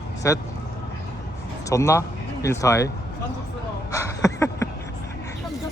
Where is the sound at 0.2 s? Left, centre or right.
Centre.